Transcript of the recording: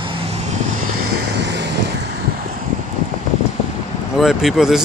All right, people, this